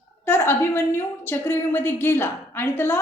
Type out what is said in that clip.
तर अभिमन्यू चक्रव्यूहमध्ये गेला आणि त्याला.